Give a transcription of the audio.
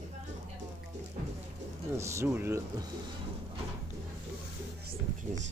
Azul. C'est un plaisir.